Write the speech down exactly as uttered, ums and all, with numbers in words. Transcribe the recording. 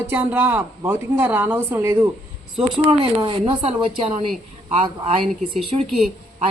వచ్చాను రా, భౌతికంగా రానవసరం లేదు, సూక్ష్మంలో నేను ఎన్నోసార్లు వచ్చాను అని ఆయనకి శిష్యుడికి.